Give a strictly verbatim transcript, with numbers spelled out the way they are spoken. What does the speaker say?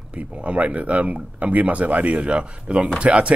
People, I'm writing. I'm, I'm giving myself ideas, y'all. I